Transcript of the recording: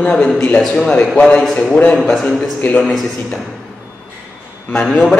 Una ventilación adecuada y segura en pacientes que lo necesitan. Maniobra.